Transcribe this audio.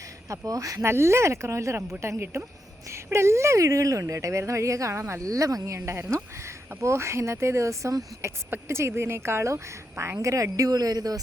അപ്പോൾ നല്ല വിലക്കുറവിൽ റംബൂട്ടാൻ കിട്ടും. ഇവിടെ എല്ലാ വീടുകളിലും ഉണ്ട് കേട്ടോ. വരുന്ന വഴിയൊക്കെ കാണാൻ നല്ല ഭംഗിയുണ്ടായിരുന്നു. അപ്പോൾ ഇന്നത്തെ ദിവസം എക്സ്പെക്റ്റ് ചെയ്തതിനേക്കാളും ഭയങ്കര അടിപൊളി ഒരു ദിവസം.